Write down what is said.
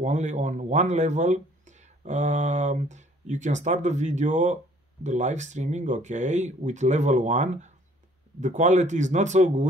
Only on one level. You can start the video, the live streaming, okay, with level 1. The quality is not so good.